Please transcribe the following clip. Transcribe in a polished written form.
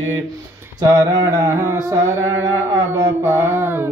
चरण शरण अब पाऊ।